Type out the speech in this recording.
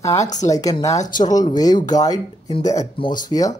acts like a natural waveguide in the atmosphere.